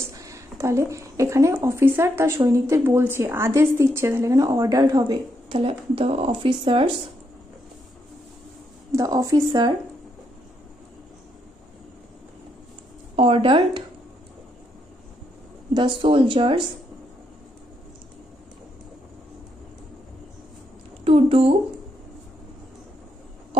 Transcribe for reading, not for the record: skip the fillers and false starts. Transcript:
তাহলে এখানে অফিসার তার সৈনিকদের বলছে, আদেশ দিচ্ছে, তাহলে এখানে অর্ডার হবে। তাহলে the officer ordered the soldiers to do.